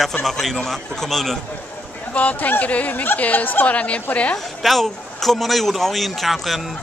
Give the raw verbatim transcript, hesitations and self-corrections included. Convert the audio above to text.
Kaffemaskinerna på kommunen. Vad tänker du, hur mycket sparar ni på det? Där kommer nog dra in kanske en.